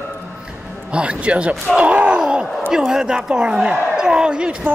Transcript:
Oh, Joseph. Oh, you heard that forearm here. Oh, huge forearm.